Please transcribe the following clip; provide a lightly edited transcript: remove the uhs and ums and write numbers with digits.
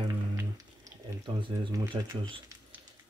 Entonces, muchachos.